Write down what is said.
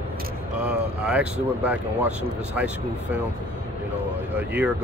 I actually went back and watched some of his high school film, a year ago.